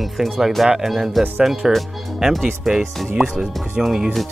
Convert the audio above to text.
things like that. And then the center empty space is useless because you only use it